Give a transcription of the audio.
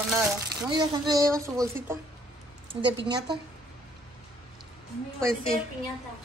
Nada. ¿No? Y la Sandra ya lleva su bolsita de piñata. Pues sí. De piñata.